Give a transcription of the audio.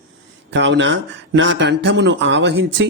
కావున నా కంఠమును ఆవహించి.